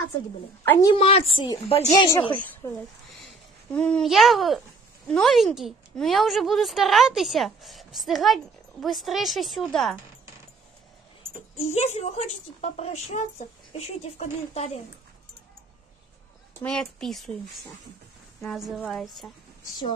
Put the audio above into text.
Были. Анимации большие. Я еще хочу сказать. Я новенький, но я уже буду стараться встигать быстрее сюда. И если вы хотите попрощаться, пишите в комментариях. Мы отписываемся. Называется. Все.